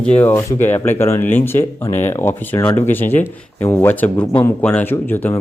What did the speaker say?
જે શું કે એપ્લાય કરવાની લિંક છે અને ઓફિશિયલ નોટિફિકેશન છે એ હું વોટ્સએપ ગ્રુપમાં મૂકવાના છું. જો તમે